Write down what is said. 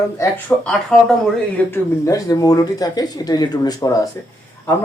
118টা মৌলের ইলেকট্রন বিন্যাস, যে মৌলটি থাকে সেটা ইলেকট্রন বিন্যাস করা আছে। আমরা।